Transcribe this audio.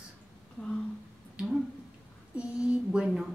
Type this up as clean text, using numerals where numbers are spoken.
Wow. ¿No? Y bueno,